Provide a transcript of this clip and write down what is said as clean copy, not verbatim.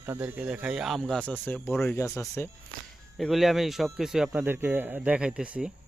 আপনাদেরকে দেখাই, আম গাছ আছে, বড়ই গাছ আছে, এগুলি আমি সব কিছু আপনাদেরকে দেখাইতেছি।